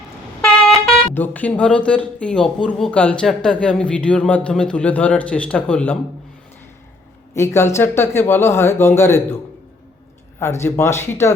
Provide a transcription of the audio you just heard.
দক্ষিণ ভারতের এই অপূর্ব কালচারটাকে আমি ভিডিওর মাধ্যমে তুলে ধরার চেষ্টা করলাম। এই কালচারটাকে বলা হয় গঙ্গারেদ্দু। আর যে বাঁশিটা